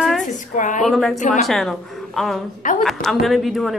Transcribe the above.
Subscribe. Welcome back to my channel. I'm gonna be doing a